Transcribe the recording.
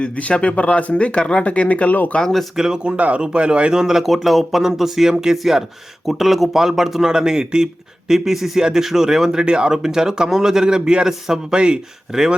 దిశ paper రాసింది. కర్ణాటక ఎన్నికల్లో కాంగ్రెస్ గెలవకుండా రూపాయలు 500 కోట్ల ఒప్పందంతో సీఎం కేసీఆర్ కుట్రలకు పాల్పడుతున్నాడని టీపీసీసీ అధ్యక్షుడు రేవంత్ రెడ్డి ఆరోపించారు. ఖమ్మంలో జరిగిన బీఆర్ఎస్ సభపై రేవంత్